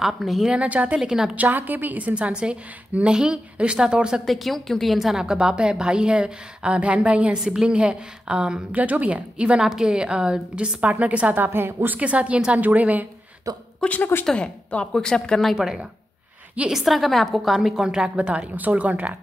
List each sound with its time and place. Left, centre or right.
0.0 s a woman's voice: centre
0.5 s a woman's voice: right
0.9 s a woman's voice: centre
1.3 s a woman's voice: right; by 4.2 s centre
4.3 s a woman's voice: centre
5.2 s a woman's voice: centre
8.7 s a woman's voice: right
9.6 s a woman's voice: centre; by 12.0 s right
12.0 s a woman's voice: right
12.5 s a woman's voice: right
13.8 s a woman's voice: left
14.2 s speech: centre
15.5 s a woman's voice: centre
18.1 s a woman's voice: right